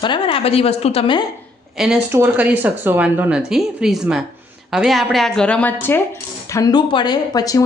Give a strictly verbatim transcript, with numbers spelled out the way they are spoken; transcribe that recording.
બરાબર? આ બધી વસ્તુ તમે એને સ્ટોર કરી શકશો, વાંધો નથી ફ્રીઝમાં. હવે આપણે આ ગરમ જ છે, ઠંડુ પડે પછી હું.